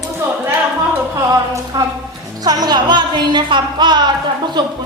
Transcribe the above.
กุศลและหลวงพ่อโสธรครับใครมากราบไหว้ตรงนี้นะครับ ก็จะประสบผล